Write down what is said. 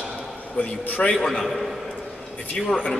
Whether you pray or not, if you are an